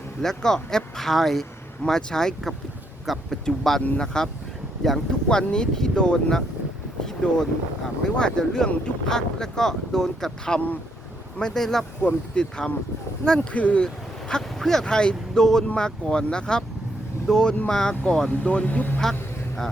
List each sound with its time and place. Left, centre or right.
0.2 s speech: centre
13.8 s speech: centre; by 18.9 s left